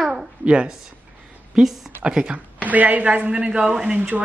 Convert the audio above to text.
Yes. Peace. Okay, come. But yeah, you guys, I'm gonna go and enjoy.